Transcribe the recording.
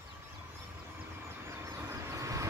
(no speech)